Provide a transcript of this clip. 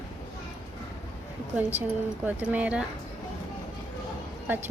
కొంచెం కొత్తిమీర, పచ్చి.